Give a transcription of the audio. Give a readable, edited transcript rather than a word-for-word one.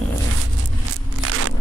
(no speech)